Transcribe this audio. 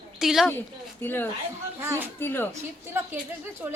তিলক। তিলক, শিব তিলক, শিব তিলক কেটে চলে।